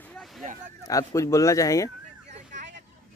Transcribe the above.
आप कुछ बोलना चाहेंगे?